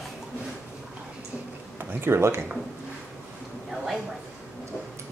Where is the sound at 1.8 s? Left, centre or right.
Right.